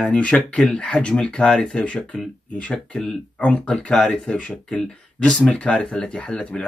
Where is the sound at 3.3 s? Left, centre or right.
Left.